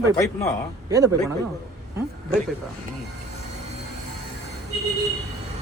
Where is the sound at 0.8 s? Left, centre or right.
Centre.